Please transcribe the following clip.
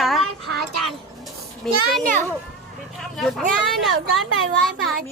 ไหว้พระจันทร์ มีซีอิ๊ว หยุด ย่าเดี๋ยวได้ไปไหว้พระ